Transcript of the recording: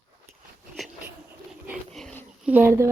Merdiven.